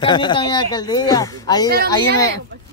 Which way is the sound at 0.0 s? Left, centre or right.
Centre.